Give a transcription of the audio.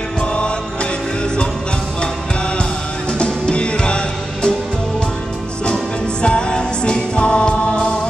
พรให้เธอสมดังหวังได้ นิรันดร์ ดวงตะวันส่องเป็นแสงสีทอง